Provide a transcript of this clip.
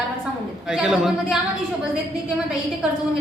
सांगून देतो. काय केलं मग? मध्ये आम्हाला हिशोबच देत नाही. ते म्हणता इथे खर्च होऊन.